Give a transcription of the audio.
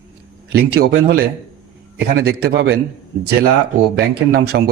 লিঙ্কটি ওপেন হলে এখানে দেখতে পাবেন জেলা ও ব্যাংকের নাম।